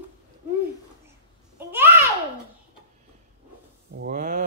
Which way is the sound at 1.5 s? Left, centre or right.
Centre.